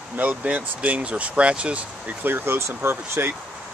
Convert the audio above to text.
No dents, dings, or scratches. Your clear coat's in perfect shape.